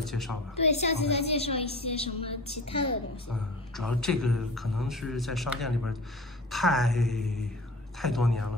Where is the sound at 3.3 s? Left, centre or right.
Centre.